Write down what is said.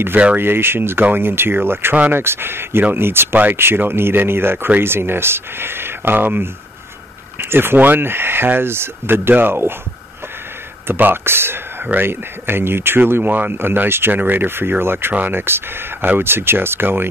Variations going into your electronics. You don't need spikes. You don't need any of that craziness. If one has the dough, the bucks, right, and you truly want a nice generator for your electronics, I would suggest going